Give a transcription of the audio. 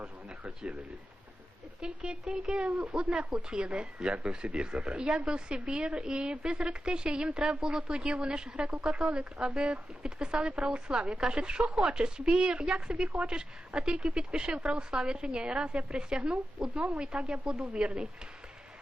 Що ж вони хотіли від? Тільки одне хотіли. Як би в Сибір забрати? Як би в Сибір, і би зректися їм треба було тоді, вони ж греко-католик, аби підписали православ'я. Каже, що хочеш, вір, як собі хочеш, а тільки підпиши православ'я. Каже, ні, раз я присягнув одному, і так я буду вірний.